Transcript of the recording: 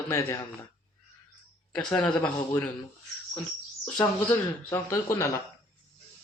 नाही ते ह्यांना. काय सांगायचं भावा बहिणींनो, पण सांगतो तरी, सांगतो कोणाला?